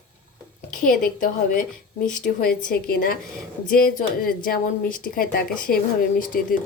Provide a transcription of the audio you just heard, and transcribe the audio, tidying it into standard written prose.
খেয়ে দেখতে হবে মিষ্টি হয়েছে কিনা। যে যেমন মিষ্টি খায় তাকে সেইভাবে মিষ্টি।